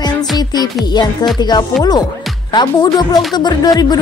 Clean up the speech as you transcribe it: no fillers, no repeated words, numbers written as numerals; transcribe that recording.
MNC TV yang ke-30, Rabu 20 Oktober.